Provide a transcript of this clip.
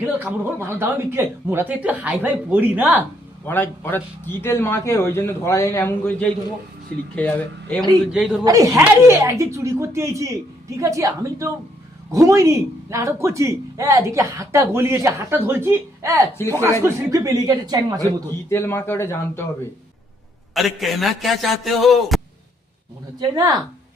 কাপড় ফাপড় ভালো দামে বিক্রি হয়, মোরা তো একটু হাই ফাই পরি না। ওরা ওরা কি তেল মাখে, ওই জন্য ধরা যায় না। এমন করে যেই ধরবো স্লিপ খেয়ে যাবে, এমন করে যেই ধরবো। আরে হ্যাঁ রে, একদিন চুরি করতে এসেছি, ঠিক আছে, আমি তো ঘুমোইনি, নাটক করছি। হ্যাঁ, দেখি হাতটা গলিয়েছে, হাতটা ধরছি, হ্যাঁ, ফোকাস স্লিপ খেয়ে গেছে। করে স্লিপকে পেলিয়ে গেছে চ্যাং মাছের মতো। ওরা কি তেল মাখে ওটা জানতে হবে। अरे कहना क्या चाहते हो? মনে হচ্ছে না।